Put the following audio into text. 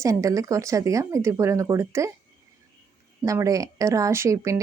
സെൻറ്ററിൽ കുറച്ചധികം ഇതുപോലെ ഒന്ന് കൊടുത്ത് നമ്മുടെ റാ ഷേപ്പിന്റെ.